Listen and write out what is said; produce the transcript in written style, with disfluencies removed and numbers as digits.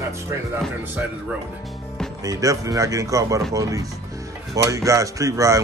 Not stranded out there on the side of the road. And you're definitely not getting caught by the police. For all you guys street riding.